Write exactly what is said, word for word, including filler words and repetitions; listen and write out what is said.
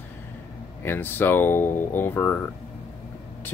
And so over